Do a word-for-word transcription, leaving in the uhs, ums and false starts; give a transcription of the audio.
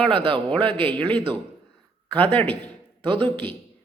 ಆಳದ ಒಳಗೆ ಇಳಿದು ಕದಡಿ ತೊದುಕಿ.